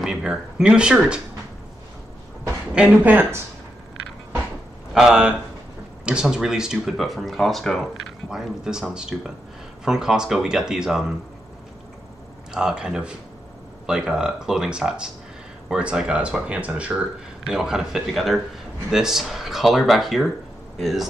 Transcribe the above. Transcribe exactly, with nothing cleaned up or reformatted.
Meme here. New shirt! And new pants! Uh, this sounds really stupid, but from Costco, why would this sound stupid? From Costco, we get these, um, uh, kind of like, uh, clothing sets where it's like, uh, sweatpants and a shirt, and they all kind of fit together. This color back here is